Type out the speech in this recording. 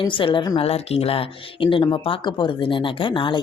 Friends எல்லோரும் நல்லா இருக்கீங்களா? இன்று நம்ம பார்க்க போகிறது என்னென்னாக்கா, நாளை.